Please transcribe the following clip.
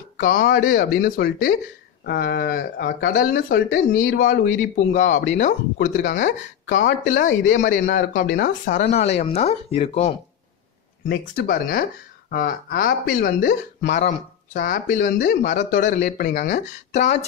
காடு அப்படின்னு சொல்லிட்டு கடல்னு சொல்லிட்டு நீர்வாழ் உயிரி பூங்கா அப்படின்னு கொடுத்துருக்காங்க. காட்டில் இதே மாதிரி என்ன இருக்கும் அப்படின்னா சரணாலயம் தான் இருக்கும். நெக்ஸ்ட் பாருங்க, ஆப்பிள் வந்து மரம். ஸோ ஆப்பிள் வந்து மரத்தோட ரிலேட் பண்ணிக்காங்க. திராட்சை.